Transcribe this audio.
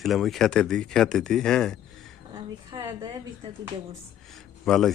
ছিলাম ওই খেতে দিই, হ্যাঁ। আমি খায়া দায়া বিছনা তুলে পড়ছি। ভালো।